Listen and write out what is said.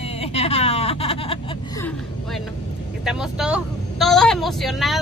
Bueno, estamos todos emocionados.